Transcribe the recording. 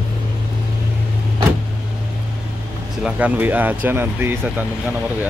Silahkan WA aja, nanti saya cantumkan nomor WA.